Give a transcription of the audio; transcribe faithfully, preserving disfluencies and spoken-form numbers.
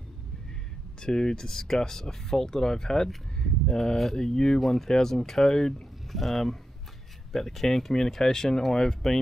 To discuss a fault that I've had, uh, a U one thousand code, um, about the C A N communication. I've been